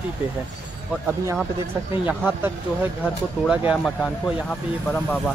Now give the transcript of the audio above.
पे है। और अभी यहाँ पे देख सकते हैं यहाँ तक जो है घर को तोड़ा गया मकान को। यहाँ पे ये बरम बाबा।